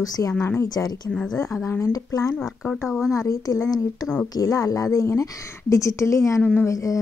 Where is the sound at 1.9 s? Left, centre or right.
Left.